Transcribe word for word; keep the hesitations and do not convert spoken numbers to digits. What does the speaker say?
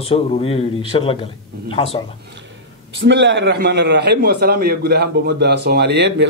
Soo ururiyo yidhi shir la galay, maxaa socda? Bismi illaahi araxmaan araxiim. Waa salaamaya guud ahaanba ummadda Soomaaliyeed meel.